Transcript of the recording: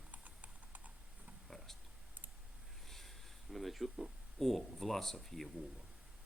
Гаразд. Мене чутно? О, Власов є, Вова.